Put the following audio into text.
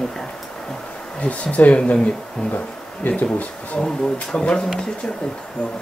심사위원장님 뭔가 여쭤보고 싶으신? 뭐, 다 말씀하셨죠.